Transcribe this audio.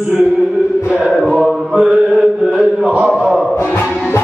Sözünde var mıdır hata?